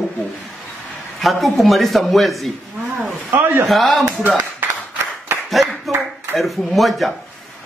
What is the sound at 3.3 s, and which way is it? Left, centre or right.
Speech, right.